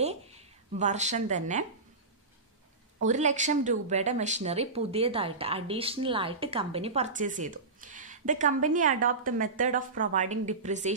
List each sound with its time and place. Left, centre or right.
0.0 s a woman's voice: centre
3.1 s speech: centre